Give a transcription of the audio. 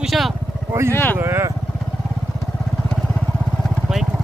Siya. Ay, Kaya.